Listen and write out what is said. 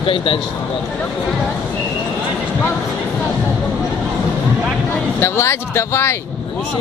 И дальше туда. Да, Владик, давай!